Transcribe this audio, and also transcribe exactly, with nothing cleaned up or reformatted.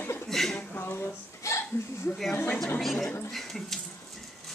Okay, I'm going to read it.